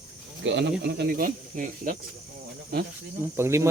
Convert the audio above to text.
Anak ni Kuan? Ni Dax? Panglima.